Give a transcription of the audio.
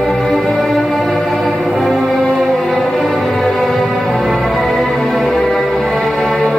(no speech)